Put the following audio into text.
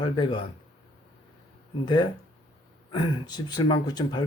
9,800원. 근데 17만 9,800.